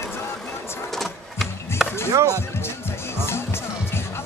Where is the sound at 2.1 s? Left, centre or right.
Right.